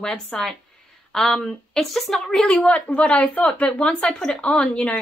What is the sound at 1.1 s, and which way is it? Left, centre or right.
Speech, centre.